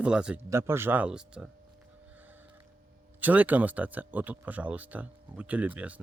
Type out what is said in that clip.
Влазить? Да пожалуйста. Человеком остаться? Вот тут, пожалуйста, будьте любезны.